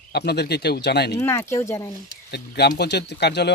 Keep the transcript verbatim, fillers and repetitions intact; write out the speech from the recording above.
আপনাদেরকে কেউ জানায়নি? না, কেউ জানায়নি। তা গ্রাম পঞ্চায়েত কার্যালয়।